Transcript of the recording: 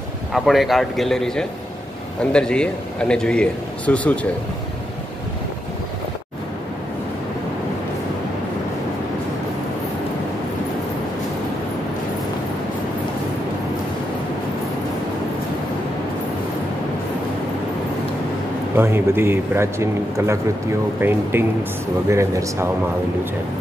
આ પણ એક આર્ટ ગેલેરી છે. અંદર જઈએ અને જોઈએ શું શું છે. અહીં બધી પ્રાચીન કલાકૃતિઓ, પેઇન્ટિંગ્સ વગેરે દર્શાવવામાં આવેલું છે.